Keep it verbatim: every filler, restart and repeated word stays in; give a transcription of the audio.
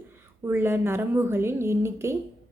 உள்ள நரம்புகளின் எண்ணிக்கை.